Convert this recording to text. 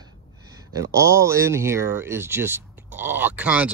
And all in here is just all kinds